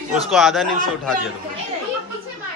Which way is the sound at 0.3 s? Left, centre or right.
Centre.